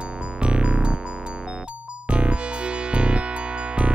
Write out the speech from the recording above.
(no speech)